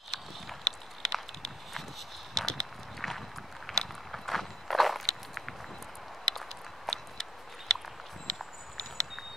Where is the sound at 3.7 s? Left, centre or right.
Centre.